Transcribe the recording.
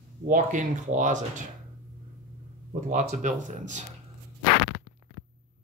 Walk-in closet with lots of built-ins.